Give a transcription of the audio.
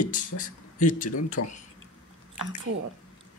Eat. Just eat, don't talk. I'm full.